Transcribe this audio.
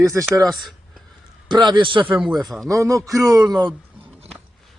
Jesteś teraz prawie szefem UEFA. No król, no.